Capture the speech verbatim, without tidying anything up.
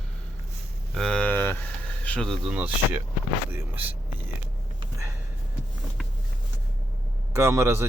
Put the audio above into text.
Е, що тут у нас ще? Дивимось. Є. Камера.